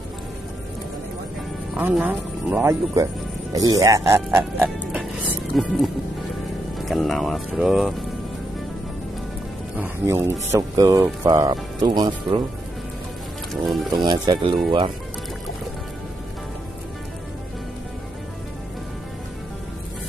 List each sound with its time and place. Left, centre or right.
1.8 s speech: centre
9.8 s speech: centre
13.5 s speech: centre
14.0 s speech: centre